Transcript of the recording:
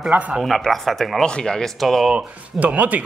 Plaza. O una plaza tecnológica, que es todo domótico.